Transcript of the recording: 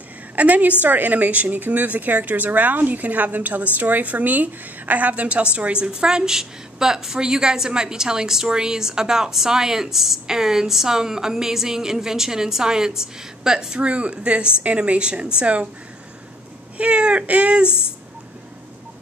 And then you start animation. You can move the characters around, you can have them tell the story. For me, I have them tell stories in French, but for you guys it might be telling stories about science and some amazing invention in science, but through this animation. So here is